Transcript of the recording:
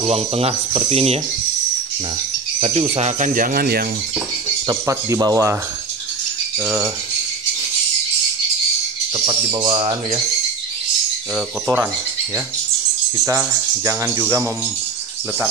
Ruang tengah seperti ini ya. Nah, tapi usahakan jangan yang tepat di bawah anu ya, kotoran ya. Kita jangan juga meletakkan.